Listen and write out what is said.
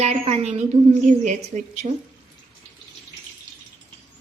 गार पाण्याने धुवून घेऊयात स्वच्छ.